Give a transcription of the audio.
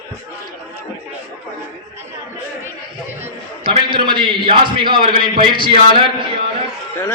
தமிழ் திருமதி யாஸ்மிகா அவர்களின் பயிற்சியாளர்.